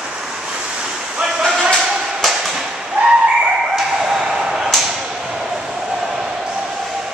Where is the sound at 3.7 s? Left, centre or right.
Centre.